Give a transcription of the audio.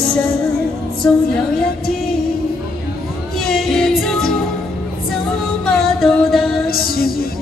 想，终有一天，夜月中走马到达船。